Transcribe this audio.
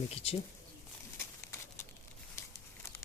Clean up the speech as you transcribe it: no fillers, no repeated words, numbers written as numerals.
İçin.